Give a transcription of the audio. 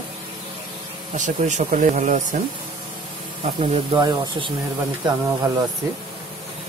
আশা করি সকলেই ভালো আছেন। আপনাদের দোয়ায় অশেষ মেহেরবানিতে আমিও ভালো আছি।